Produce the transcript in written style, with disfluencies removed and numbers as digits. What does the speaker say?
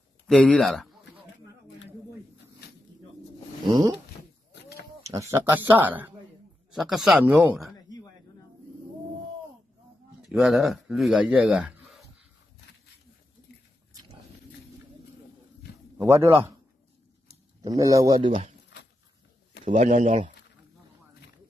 တ့လံလၢ် စကစ စကစမျိုး ထံၣ်ဘၣ်ဒီး လွံၢ်ဂၤယဲၢ်ဂၤ အဝဲဒၣ်လီၤ, တမ့ၢ်လၢအဝဲဒၣ်ဘၣ်, ထံၣ်ဘၣ်ညီညီလီၤ.